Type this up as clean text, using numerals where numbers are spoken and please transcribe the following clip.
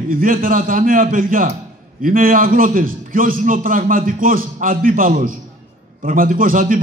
Ιδιαίτερα τα νέα παιδιά, οι νέοι αγρότες, ποιος είναι ο πραγματικός αντίπαλος. Πραγματικός αντίπαλος.